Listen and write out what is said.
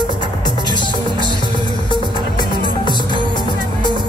Just one slip and it was gone.